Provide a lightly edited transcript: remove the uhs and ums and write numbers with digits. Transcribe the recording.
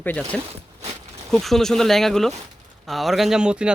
পেয়ে যাচ্ছেন। খুব সুন্দর সুন্দর লেহেঙ্গাগুলো, অর্গানজা মসলিন।